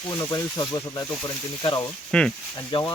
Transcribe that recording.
पूर्णपणे विश्वास बसत नाही तोपर्यंत त्यांनी करावं. आणि जेव्हा